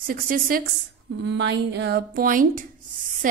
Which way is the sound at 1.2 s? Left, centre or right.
Right.